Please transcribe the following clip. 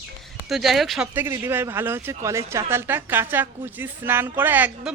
তো যাই হোক, সব থেকে দিদিভাই ভালো হচ্ছে কলের চাতালটা, কাঁচা কুচি স্নান করা একদম।